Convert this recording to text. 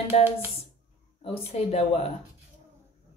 Vendors outside our.